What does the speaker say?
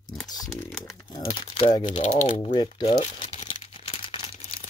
Let's see. Now, this bag is all ripped up.